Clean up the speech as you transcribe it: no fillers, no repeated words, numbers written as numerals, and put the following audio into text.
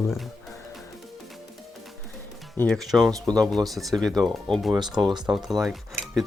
І якщо вам сподобалося це відео, обов'язково ставте лайк.